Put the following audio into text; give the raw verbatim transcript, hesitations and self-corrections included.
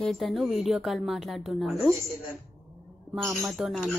చేతను video call మాట్లాడుతున్నాడు మా అమ్మతో నాన్న.